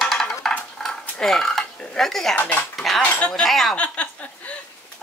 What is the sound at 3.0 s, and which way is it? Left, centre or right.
Speech, left.